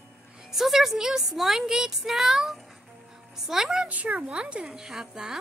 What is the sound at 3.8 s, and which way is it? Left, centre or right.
A woman's voice, centre.